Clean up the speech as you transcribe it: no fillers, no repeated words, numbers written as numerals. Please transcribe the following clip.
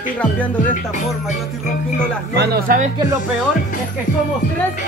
Estoy rapeando de esta forma, yo estoy rompiendo las normas. Mano, ¿sabes qué es lo peor? Es que somos tres.